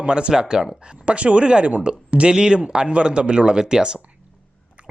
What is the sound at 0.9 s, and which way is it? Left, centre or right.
Speech, right.